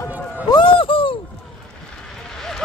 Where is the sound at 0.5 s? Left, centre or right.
Left.